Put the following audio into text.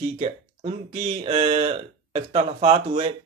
ठीक है, उनकी इख्तलाफात हुए।